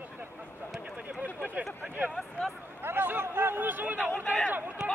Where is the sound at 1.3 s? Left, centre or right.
Left.